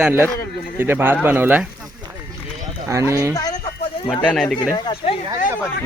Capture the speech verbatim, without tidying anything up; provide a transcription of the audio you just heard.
आणल्यात. तिथे भात बनवलाय आणि मटण आहे तिकडे.